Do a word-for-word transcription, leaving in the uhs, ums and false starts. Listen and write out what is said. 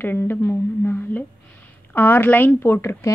ரெண்டு மூணு நாலு ஆறு லைன் போட்டிருக்கேன்.